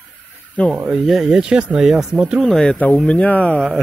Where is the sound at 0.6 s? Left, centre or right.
Left.